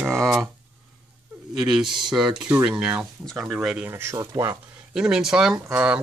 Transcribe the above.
It is curing now. It's going to be ready in a short while. In the meantime, I'm